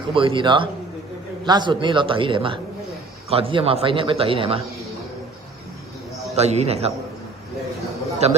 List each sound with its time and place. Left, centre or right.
0.1 s a man's voice: centre
6.3 s a man's voice: right
8.2 s a man's voice: right